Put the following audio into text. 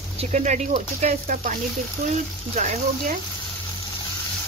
Chicken ready हो चुका है, इसका पानी बिल्कुल ड्राई हो गया है।